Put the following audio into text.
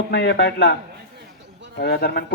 नाही बॅटला. या दरम्यान.